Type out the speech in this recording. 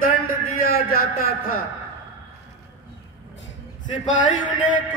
दंड दिया जाता था। सिपाही उन्हें।